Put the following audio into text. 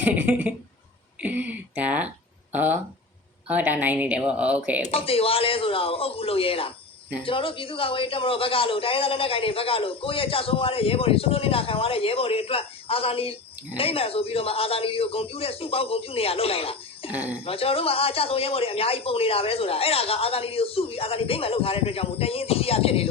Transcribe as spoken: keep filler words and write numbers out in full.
ဒါဩအော်ဒါနိုင်နေတယ်ပေါ့။ Okay okay သေသွားလဲဆိုတာကိုအုတ်ဂူလုပ်ရဲလား။ကျွန်တော်တို့ပြည်သူ့ကာကွယ်ရေးတပ်မတော်ဘက်ကလို့တိုင်းရင်းသားလက်နက်ကိုင်တွေဘက်ကလို့ကိုယ့်ရဲ့ကျဆုံးသွားတဲ့ရဲဘော်တွေစွန့်လွှတ်အနစ်နာခံသွားတဲ့ရဲဘော်တွေအတွက်အာဇာနည်ဗိမာန်ဆိုပြီးတော့မှအာဇာနည်တွေကိုဂုဏ်ပြုတဲ့စုပေါင်းဂုဏ်ပြုနေရလုပ်နိုင်လား။နော်ကျွန်တော်တို့မှာအာကျဆုံးရဲဘော်တွေအများကြီးပုံနေတာပဲဆိုတာအဲ့ဒါကအာဇာနည်တွေကိုစုပြီးအာဇာနည်ဗိမာန်လုပ်ထားတဲ့အတွက်ကြောင့်မို့တရင်သီးသီးဖြစ်နေလို့။